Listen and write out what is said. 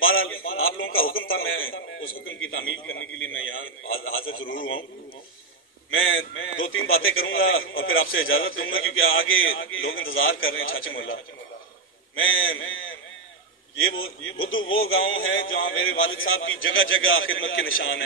बहरहाल आप लोगों का हुक्म था, मैं उस हुक्म की तामील करने के लिए मैं यहाँ हाजिर ज़रूर हुआ हूँ। मैं दो तीन बातें करूंगा और फिर आपसे इजाज़त लूंगा, क्योंकि आगे लोग इंतज़ार कर रहे हैं छाछी मोहल्ला। मैं ये वो बुद्धू वो गांव है जहां मेरे वालिद साहब की जगह जगह खिदमत के निशान है।